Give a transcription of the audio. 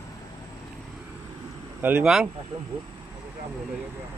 Limang. Lembut.